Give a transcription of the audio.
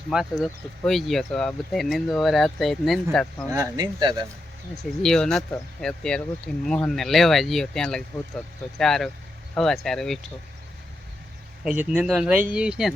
માથું દુખતું ખોઈ ગયો તો આ બધા નીંદવા વાળા હતા એ નીંદતા તો. હા, નીંદતા હતા. પછી જીવો નતો. અત્યારે ઉઠીને મોહનને લેવા ગયો, ત્યાં લગી હોતો તો 4, 4:15 ઉઠ્યો. હજી નીંદવાનું રહી ગયું છે ને.